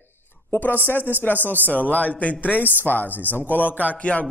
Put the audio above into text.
O processo de respiração celular ele tem três fases. Vamos colocar aqui agora.